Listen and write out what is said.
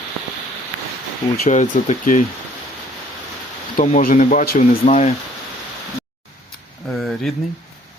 Получається такий. Хто може не бачив, не знає. Рідний.